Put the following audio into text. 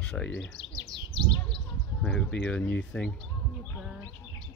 Show you. Maybe it'll be a new thing. New bird.